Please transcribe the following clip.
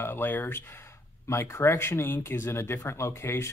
layers. My correction ink is in a different location.